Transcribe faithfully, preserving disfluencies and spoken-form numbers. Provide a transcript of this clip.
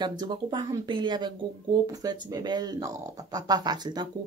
K ap di, wak ou pa janm penyen li avèk gogo pou fè ti bèbèl. Non, pa, pa, pa fasil. Tankou.